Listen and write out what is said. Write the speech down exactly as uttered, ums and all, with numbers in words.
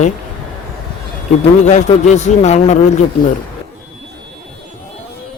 ఈ పుంజు కాస్ట్ వచ్చేసి నాలుగున్నర వేలు చెప్తున్నారు.